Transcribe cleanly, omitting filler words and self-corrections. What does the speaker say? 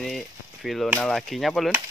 Ini Vilona lagi nyapa, Lun?